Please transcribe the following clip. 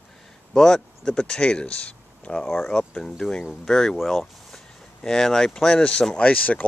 But the potatoes are up and doing very well. And I planted some icicle.